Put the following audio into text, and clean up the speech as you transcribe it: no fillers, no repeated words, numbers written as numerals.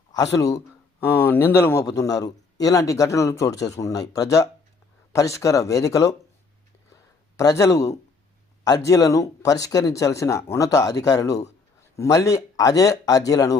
అసలు నిందలు మోపుతున్నారు. ఇలాంటి ఘటనలు చోటు చేసుకుంటున్నాయి. ప్రజా పరిష్కార వేదికలో ప్రజలు అర్జీలను పరిష్కరించాల్సిన ఉన్నత అధికారులు మళ్ళీ అదే అర్జీలను.